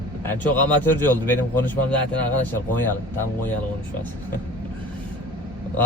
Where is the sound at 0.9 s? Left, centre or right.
Centre.